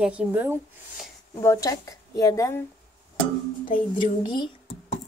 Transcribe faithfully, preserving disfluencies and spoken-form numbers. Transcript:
Jaki był. Boczek jeden, tutaj drugi.